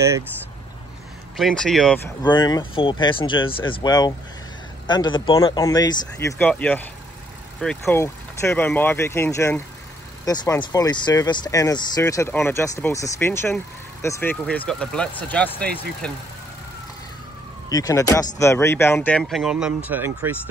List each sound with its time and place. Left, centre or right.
1.3 s speech: centre
2.2 s speech: centre
17.6 s speech: centre